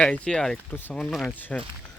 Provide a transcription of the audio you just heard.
আইছি আর একটু সামান্য আছে।